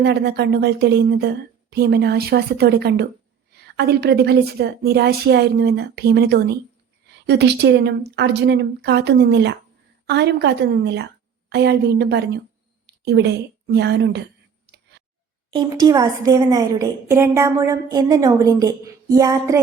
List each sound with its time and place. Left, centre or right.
0.0 s a woman's voice: right
14.7 s a sound: right
15.4 s a woman's voice: centre